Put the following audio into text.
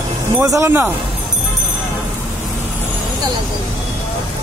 Mobile চালান না?